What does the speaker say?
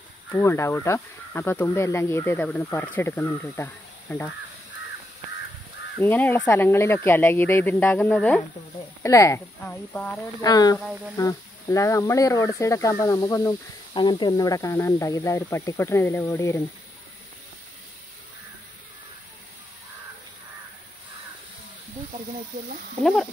പൂവുണ്ടാവും കേട്ടോ. അപ്പോൾ തുമ്പയെല്ലാം ഗീത ഇത് അവിടുന്ന് പറിച്ചെടുക്കുന്നുണ്ട് കേട്ടോ. കണ്ടോ, ഇങ്ങനെയുള്ള സ്ഥലങ്ങളിലൊക്കെയല്ലേ ഗീത ഇതുണ്ടാകുന്നത് അല്ലേ? ആ, അല്ലാതെ നമ്മൾ ഈ റോഡ് സൈഡൊക്കെ ആകുമ്പോൾ നമുക്കൊന്നും അങ്ങനത്തെ ഒന്നും ഇവിടെ കാണാനുണ്ടാകില്ല. ഒരു പട്ടിക്കുട്ടനെ ഇതിലെ ഓടി വരുന്നു. എല്ലാം.